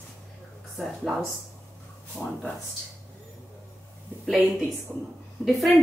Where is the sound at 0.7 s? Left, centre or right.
Centre.